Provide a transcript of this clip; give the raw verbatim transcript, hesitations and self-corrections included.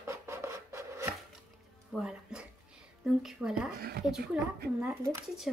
Voilà. Donc voilà. Et du coup là, on a le petit tiroir.